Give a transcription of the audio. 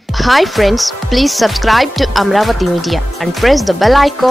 Hi friends, please subscribe to Amravati Media and press the bell icon.